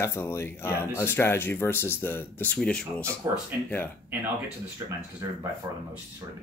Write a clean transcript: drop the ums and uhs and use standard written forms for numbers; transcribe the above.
Definitely a strategy versus the Swedish rules. Of course, and I'll get to the strip mines because they're by far the most sort of